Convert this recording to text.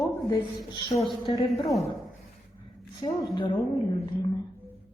Десь шосте ребро. Це у здорової людини.